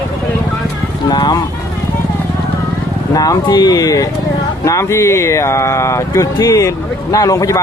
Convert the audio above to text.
น้ำที่ จุดที่หน้าโรงพยาบาล